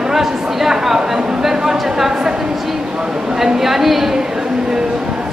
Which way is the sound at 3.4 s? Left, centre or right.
Centre.